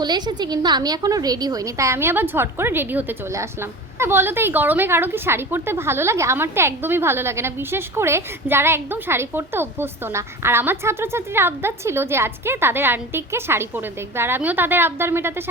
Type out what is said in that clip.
চলে এসেছি, কিন্তু আমি এখনও রেডি হইনি, তাই আমি আবার ঝট করে রেডি হতে চলে আসলাম। বলো তো, এই গরমে কারো কি শাড়ি পরতে ভালো লাগে? আমার তো একদমই ভালো লাগে না, বিশেষ করে যারা একদম শাড়ি পরতে অভ্যস্ত না। আর আমার ছাত্রছাত্রীর আবদার ছিল যে আজকে তাদের আন্টিকে শাড়ি পরে দেখবে, আর আমিও তাদের আবদার মেটাতে।